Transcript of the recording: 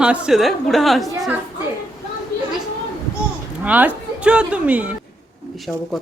হাসছে দেখ, বুড়া হাসছে। হাসছো তুমি। পিসাবাবু।